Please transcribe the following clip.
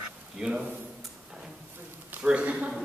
Do you know? Three.